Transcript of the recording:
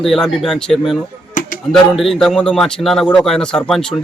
ఎలాంటి bank chairman అందరు ఉండి. ఇంతకుముందు మా చిన్నాన్న కూడా ఒక ఆయన సర్పంచ్ ఉండే.